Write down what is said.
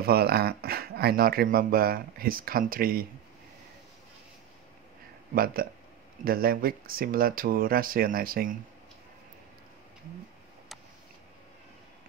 World. I not remember his country, but the language similar to Russian, I think.